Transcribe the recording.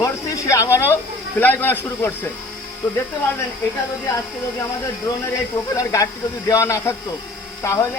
ধরছি, সে আবারও ফ্লাই করা শুরু করছে। তো দেখতে পারলেন, এটা যদি আজকে যদি আমাদের ড্রোনের এই প্রোপেলার গার্ডটি যদি দেওয়া না থাকতো, তাহলে